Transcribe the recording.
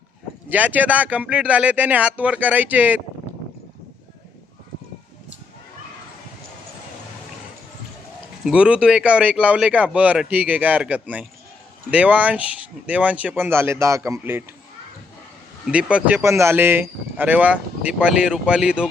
ज्याचे 10 कंप्लीट झाले त्याने हात वर करायचे. गुरु, तू एकावर एक लावले का? बरं, ठीक आहे, काय हरकत नाही. देवांशचे पण झाले 10 कंप्लीट. दीपकचे पण झाले. अरे वा, दीपाली, रुपाली दोघ.